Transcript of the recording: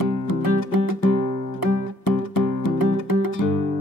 (no speech)